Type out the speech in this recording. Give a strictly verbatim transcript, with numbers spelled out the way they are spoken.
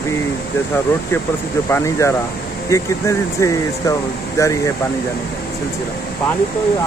अभी जैसा रोड के ऊपर से जो पानी जा रहा, ये कितने दिन से इसका जारी है पानी जाने का सिलसिला? पानी तो।